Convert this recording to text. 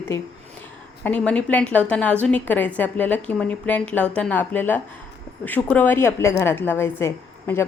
आणि मनी प्लांट लावताना अजून एक करायचं आहे आपल्याला की मनी प्लांट लावताना आपल्याला शुक्रवारी आपल्या घरात लावायचं आहे. म्हणजे.